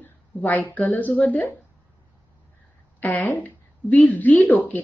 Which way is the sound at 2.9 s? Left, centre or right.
Left.